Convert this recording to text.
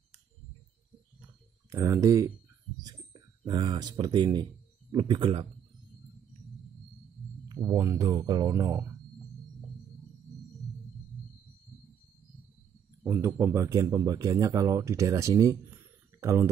Nah, nanti nah seperti ini, lebih gelap. Wondo Kelono. Untuk pembagian-pembagiannya kalau di daerah sini, kalau untuk